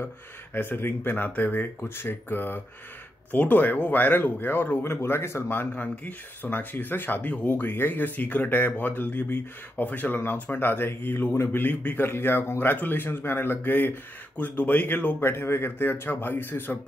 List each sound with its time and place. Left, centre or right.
0.6 s speech: left